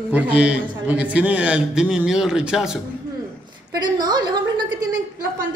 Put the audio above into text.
Porque tiene miedo al rechazo. Pero no, los hombres no que tienen los pantalones.